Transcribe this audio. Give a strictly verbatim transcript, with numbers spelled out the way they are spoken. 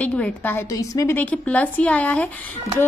भेटता है। तो इसमें भी देखिए प्लस ही आया है जो।